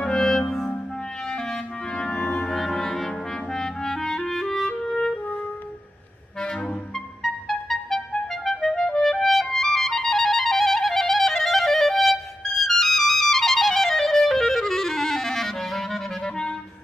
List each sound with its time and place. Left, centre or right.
0.0 s clarinet: centre
1.3 s clarinet: centre
2.3 s music: centre
3.5 s clarinet: centre
7.4 s music: centre
8.5 s clarinet: centre